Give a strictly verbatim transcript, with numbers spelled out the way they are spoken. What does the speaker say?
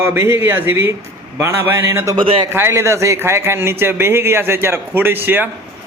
બેસી ગયા છે એવી. ભાણાભાઈ ને એને તો બધા ખાઈ લીધા છે, એ ખાઈ ખાઈને નીચે બેસી ગયા છે. અત્યારે ખુડી છે.